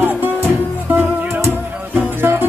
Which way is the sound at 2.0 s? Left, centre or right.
Right.